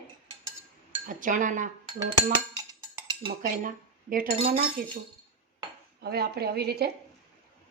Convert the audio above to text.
આ ચણાના લોટમાં, મકાઈના બેટરમાં નાખીશું. હવે આપણે આવી રીતે.